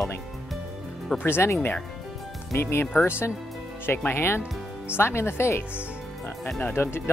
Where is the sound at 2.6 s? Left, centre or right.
Left.